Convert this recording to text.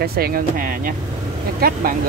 Cái xe Ngân Hà nha. Cái cách bạn.